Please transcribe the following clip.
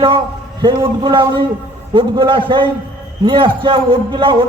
সেই উটগুলা উনি উটগুলা সেই নিয়ে আসছে, উটগুলা।